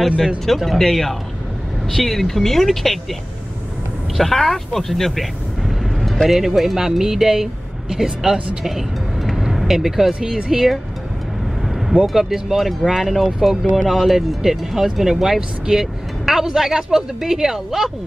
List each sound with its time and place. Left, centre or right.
0.5 s speech: centre
4.2 s speech: centre
5.2 s vehicle: centre
6.2 s speech: centre
9.2 s vehicle: centre
10.2 s speech: centre
12.2 s speech: centre